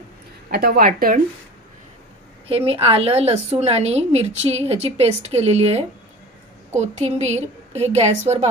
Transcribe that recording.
आता वाटण, हे मी आलं, लसूण आणि मिरची ह्याची पेस्ट केलेली आहे. कोथिंबीर हे गॅसवर.